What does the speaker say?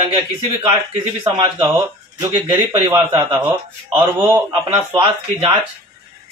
किसी भी कास्ट, किसी भी समाज का हो, जो कि गरीब परिवार से आता हो और वो अपना स्वास्थ्य की जांच।